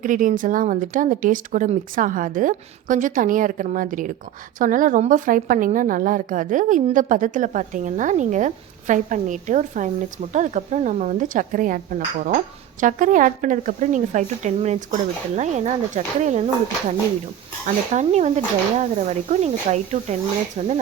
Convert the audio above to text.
Ingredients எல்லாம் வந்துட்டு அந்த டேஸ்ட் கூட மிக்ஸ் ஆகாது, கொஞ்சம் தனியாக இருக்கிற மாதிரி இருக்கும். ஸோ அதனால் ரொம்ப ஃப்ரை பண்ணிங்கன்னா நல்லா இருக்காது. இந்த பதத்தில் பார்த்தீங்கன்னா நீங்கள் ஃப்ரை பண்ணிவிட்டு ஒரு 5 மினிட்ஸ் மட்டும், அதுக்கப்புறம் நம்ம வந்து சர்க்கரை ஆட் பண்ண போகிறோம். சர்க்கரை ஆட் பண்ணதுக்கப்புறம் நீங்கள் 5 to 10 minutes கூட விட்டுடலாம். ஏன்னா அந்த சர்க்கரையிலேருந்து உங்களுக்கு தண்ணி விடும். அந்த தண்ணி வந்து ட்ரை ஆகிற வரைக்கும் நீங்கள் 5 to 10 minutes வந்து.